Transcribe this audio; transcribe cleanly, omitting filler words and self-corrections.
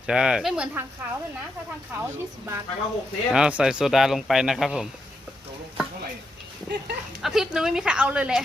ใช่ ไม่เหมือนทางขาวเลยนะ ถ้าทางขาว20 บาท ถังละ60 เอาใส่โซดาลงไปนะครับผม อาทิตย์นึงไม่มีใครเอาเลยแหละ